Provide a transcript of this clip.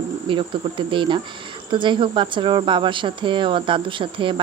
বিরক্ত করতে দেই না। তো যাই হোক, বাচ্চারা ওর বাবার সাথে ওর দাদুর সাথে।